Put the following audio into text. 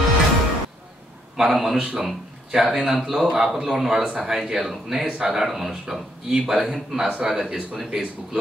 మనం మనుషులం, చేతనైనంతలో ఆపదలో ఉన్న వాళ్ళ సహాయం చేయాలనుకునే సాధారణ మనుషులం. ఈ బలహీనతను ఆసరాగా చేసుకుని ఫేస్బుక్లో